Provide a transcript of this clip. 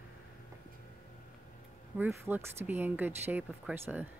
Roof looks to be in good shape. Of course, a